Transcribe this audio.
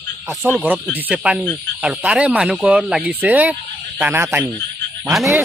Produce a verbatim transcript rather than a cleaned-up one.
আচল ঘৰত উঠিছে পানী আৰু তাৰে মানুহৰ লাগিছে টানা টানি মানে।